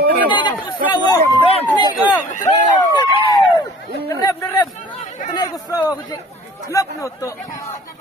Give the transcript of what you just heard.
Rem, rem. Tene ko slow ko jik. Lok no to.